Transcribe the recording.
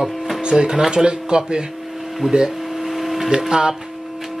So you can actually copy with the app.